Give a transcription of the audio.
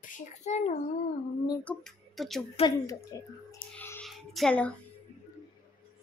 फेंकता ना मेरे को बंद हो जाएगा। चलो।